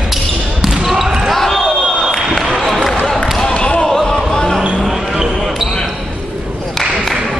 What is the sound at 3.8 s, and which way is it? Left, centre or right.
Basketball bounce, centre.